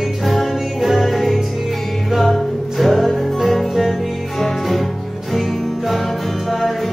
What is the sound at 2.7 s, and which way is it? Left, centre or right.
Music, centre.